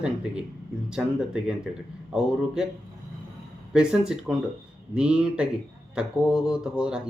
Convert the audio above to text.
ಹಂಗೆ ತೆಗಿ, ಇದು ಚಂದ ತೆಗಿ ಅಂತೇಳ್ರಿ. ಅವ್ರಿಗೆ ಪೇಷನ್ಸ್ ಇಟ್ಕೊಂಡು ನೀಟಾಗಿ ತಕ್ಕೋತ ಹೋದ್ರೆ.